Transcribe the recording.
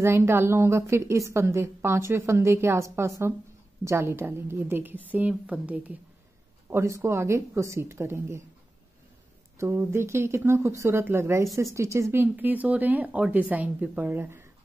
Design डालना होगा। फिर इस फंदे, पांचवें फंदे के आसपास हम जाली डालेंगे, ये देखिए सेम फंदे के, और इसको आगे प्रोसीड करेंगे। तो देखिए कितना खूबसूरत लग रहा है, इससे स्टिचेस भी इंक्रीज हो रहे हैं और डिजाइन भी पड़ रहा है।